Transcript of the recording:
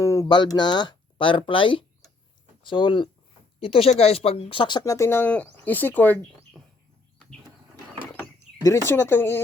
Bulb na Firefly. So ito siya guys, pag saksak natin ng easy cord, diretso na itong.